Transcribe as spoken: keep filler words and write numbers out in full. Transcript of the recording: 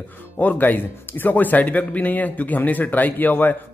और गाइज इसका कोई साइड इफेक्ट भी नहीं है क्योंकि हमने इसे ट्राई किया हुआ है।